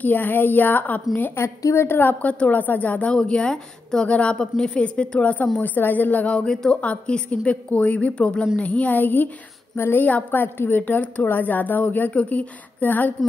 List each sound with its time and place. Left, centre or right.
0.0 s a woman's voice: left
1.3 s a woman's voice: left
1.9 s a woman's voice: left
2.2 s a woman's voice: left
3.1 s a woman's voice: centre; by 6.3 s left
6.3 s a woman's voice: centre; by 10.0 s left
10.0 s a woman's voice: left